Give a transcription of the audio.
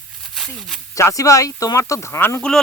চাষি ভাই, তোমার তো ধানগুলো।